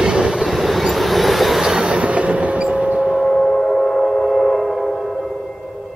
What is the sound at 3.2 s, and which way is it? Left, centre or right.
Gong, centre.